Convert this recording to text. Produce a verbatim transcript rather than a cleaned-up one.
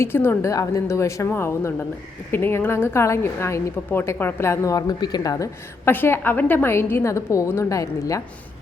ക്കുന്നുണ്ട് അവനെന്തോ വിഷമമാവുന്നുണ്ടെന്ന്. പിന്നെ ഞങ്ങളങ്ങ് കളഞ്ഞു, ആ ഇനിയിപ്പോൾ പോട്ടെ കുഴപ്പമില്ല, അതൊന്നും ഓർമ്മിപ്പിക്കണ്ടെന്ന്. പക്ഷേ അവന്റെ മൈൻഡിൽ നിന്ന് അത് പോകുന്നുണ്ടായിരുന്നില്ല.